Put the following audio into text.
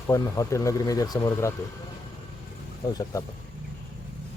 पण हॉटेल नगरी मेजर समोरच राहतो, पाहू शकता आपण.